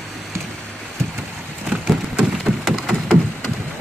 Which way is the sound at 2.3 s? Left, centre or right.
Centre.